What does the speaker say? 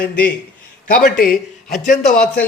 కాబట్టి అత్యంత వాత్సల్యం.